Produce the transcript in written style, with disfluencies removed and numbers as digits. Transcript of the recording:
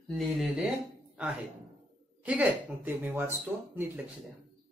लिहिलेले आहे. ठीक आहे, मग ते मी वाचतो, नीट लक्ष द्या.